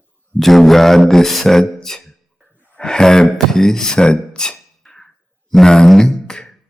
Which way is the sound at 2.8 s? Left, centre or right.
Centre.